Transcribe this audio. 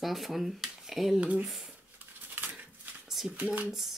War von 11 sieht man's.